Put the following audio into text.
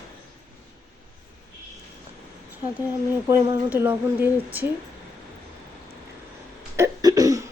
সাথে আমি পরিমাণ মতো লবণ দিয়ে দিচ্ছি।